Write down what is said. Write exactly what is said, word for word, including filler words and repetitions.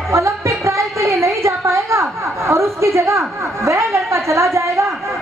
Olympic trial के लिए नहीं जा पाएगा और उसकी जगह वह लड़का चला जाएगा।